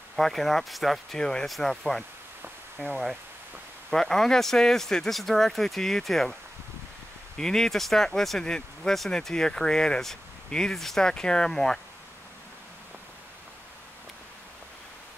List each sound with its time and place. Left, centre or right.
0.1 s speech: centre
2.4 s rain on surface: right
3.9 s speech: centre
7.3 s speech: centre